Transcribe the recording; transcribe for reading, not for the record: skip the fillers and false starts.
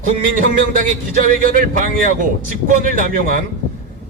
국민혁명당의 기자회견을 방해하고 직권을 남용한